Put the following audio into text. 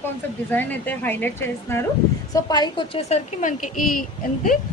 Concept design అయితే highlight చేస్తున్నారు. So పైకి వచ్చేసరికి మనకి ఈ అంటే.